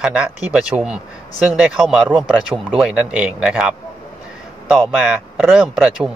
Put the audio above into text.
คณะที่ประชุมซึ่งได้เข้ามาร่วมประชุมด้วยนั่นเองนะครับ ต่อมาเริ่มประชุม